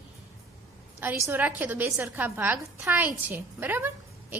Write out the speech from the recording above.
અરીસો રાખીએ તો બે સરખા ભાગ થાય છે, બરાબર?